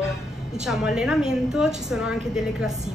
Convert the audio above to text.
diciamo, allenamento ci sono anche delle classifiche.